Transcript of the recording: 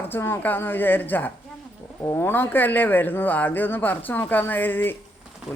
പറിച്ചു നോക്കാമെന്ന് വിചാരിച്ചാ. ഓണമൊക്കെ അല്ലേ വരുന്നത്, ആദ്യം ഒന്ന് പറിച്ചു നോക്കാമെന്ന് കരുതി.